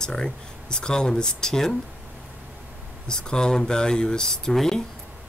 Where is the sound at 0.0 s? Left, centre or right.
Centre.